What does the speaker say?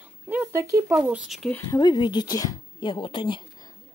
И вот такие полосочки, вы видите. И вот они.